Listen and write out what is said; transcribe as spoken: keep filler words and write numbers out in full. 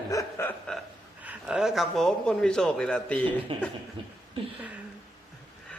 เออครับผมคนมีโชคเลยละตี